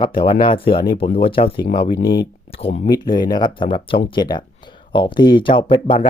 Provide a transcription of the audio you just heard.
ครับแต่ว่าหน้าเสือนี่ผมดูว่าเจ้าสิงห์มาวินนี่ข่มมิดเลยนะครับสำหรับช่อง7อ่ะ ออกที่เจ้าเพชรบ้าน